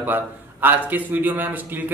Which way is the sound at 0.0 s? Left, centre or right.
Right.